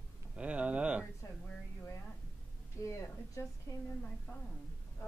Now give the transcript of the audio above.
Yeah, I know. Where it said, where are you at? Yeah. It just came in my phone.